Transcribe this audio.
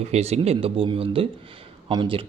ஃபேஸிங்கில் இந்த பூமி வந்து அமைஞ்சிருக்கு.